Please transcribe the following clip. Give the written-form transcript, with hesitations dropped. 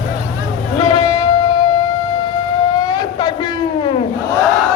নারায়ে তাকবীর।